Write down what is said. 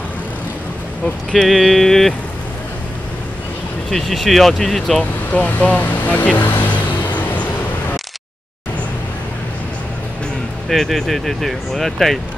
OK，继续继续，要继续走，Go on go on，阿进。嗯，对对对对对，我在带。